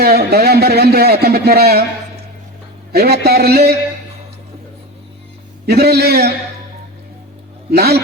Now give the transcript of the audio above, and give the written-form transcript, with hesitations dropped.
November 1, 1956ರಲ್ಲಿ. ಇದರಲ್ಲಿ ನಾಲ್ಕು.